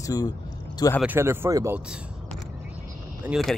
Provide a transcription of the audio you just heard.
To have a trailer for your boat. And you look at